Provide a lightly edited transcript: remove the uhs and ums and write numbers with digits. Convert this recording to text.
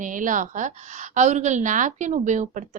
மேலாக அவர்கள் நாப்கின் உபயோகப்படுத்துகிறாங்க.